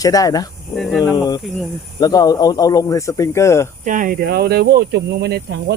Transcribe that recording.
ช้ได้นะ เนี่ยน้ำหมักครึ่งหนึ่ง แล้วก็เอาลงในสปริงเกอร์ ใช่เดี๋ยวเอาไดโว่จุ่มลงไปในถัง